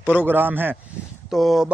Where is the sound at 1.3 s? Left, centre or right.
Centre.